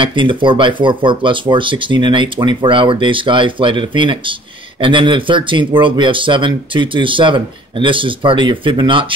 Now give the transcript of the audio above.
Connecting the 4x4, 4 plus 4, 16 and 8, 24-hour day sky, flight of the Phoenix. And then in the 13th world, we have 7227. And this is part of your Fibonacci.